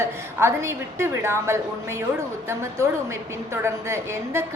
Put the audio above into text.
அதனை விட்டு விடாமல் உண்மையோடு உத்தமத்தோடு உம்மை பின்தொடர்ந்து எந்த